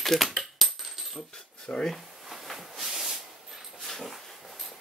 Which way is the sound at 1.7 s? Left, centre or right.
Left.